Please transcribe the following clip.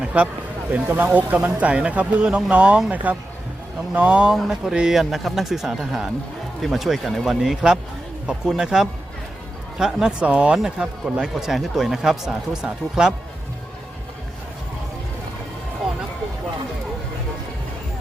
นะครับ เป็นกำลังอกกำลังใจนะครับเพื่อน้องๆนะครับ น้องๆนักเรียนนะครับ นักศึกษาทหารที่มาช่วยกันในวันนี้ครับ ขอบคุณนะครับ ทนัสสอนนะครับ กดไลค์กดแชร์ให้ตัวนะครับ สาธุสาธุครับ